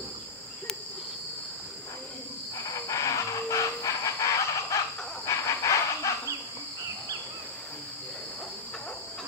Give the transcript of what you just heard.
(no speech)